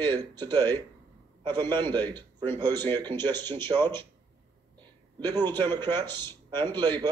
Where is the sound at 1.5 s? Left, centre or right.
Centre.